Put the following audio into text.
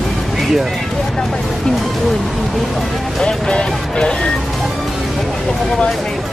Yeah. Hindi.